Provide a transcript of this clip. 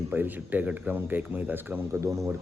पहिली चिठ्ठी आहे गट क्रमांक 1 मध्ये तास क्रमांक 2वर.